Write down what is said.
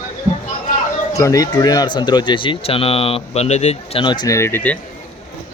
చూడండి, టుడే నాడు సంతలో వచ్చేసి చాలా బండ్లు అయితే చాలా వచ్చినాయి రేట్ అయితే.